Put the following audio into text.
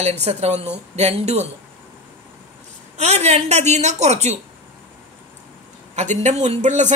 Balance എത്ര വന്നു? 2 വന്നു. ആ 2 അതിൽ നിന്ന് കുറച്ചു. അതിന്റെ മുൻപുള്ള.